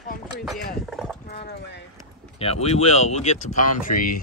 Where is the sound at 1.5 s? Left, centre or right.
Left.